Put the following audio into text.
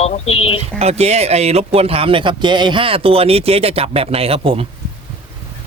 24 เอาเจ๊ไอ้รบกวนถามหน่อยครับเจ๊ไอ้ห้าตัวนี้เจ๊จะจับแบบไหนครับผม